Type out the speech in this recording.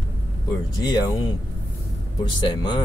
por dia, um por semana.